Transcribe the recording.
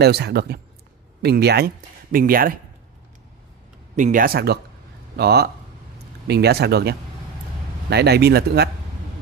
Đều sạc được nhé. Bình bé nhé. Bình bé đây. Bình bé sạc được. Đó. Bình bé sạc được nhé. Đấy, đầy pin là tự ngắt.